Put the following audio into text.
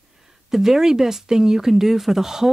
The very best thing you can do for the whole